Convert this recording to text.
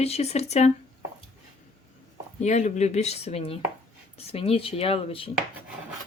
Серця. Я люблю більш свині. Свині чи яловичі.